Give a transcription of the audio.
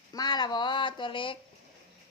มาละบ่ตัวเล็ก